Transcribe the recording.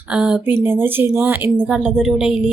പിന്നെയെന്ന് വെച്ച് കഴിഞ്ഞാൽ ഇന്ന് കണ്ടതൊരു ഡെയിലി.